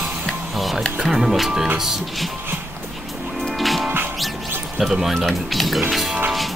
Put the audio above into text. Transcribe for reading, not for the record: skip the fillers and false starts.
Oh, I can't remember how to do this. Never mind, I'm the goat.